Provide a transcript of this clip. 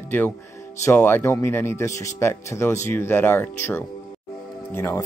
Do. So I don't mean any disrespect to those of you that are true. You know, if